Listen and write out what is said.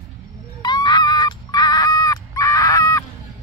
(no speech)